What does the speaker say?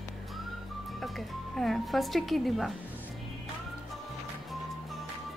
ওকে, হ্যাঁ, ফার্স্টে কি দিবা?